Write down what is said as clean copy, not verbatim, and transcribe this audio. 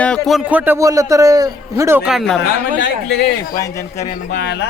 कोण खोटं बोललं तर व्हिडिओ काढणार. पैंजण करेन बाळाला.